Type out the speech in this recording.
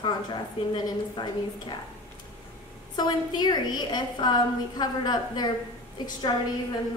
Contrasting than in a Siamese cat. So in theory, if we covered up their extremities and